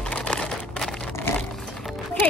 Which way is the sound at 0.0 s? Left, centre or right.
Centre.